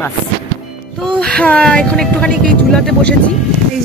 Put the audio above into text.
তো এখন একটুখানি এই ঝুলাতে বসেছি। এই।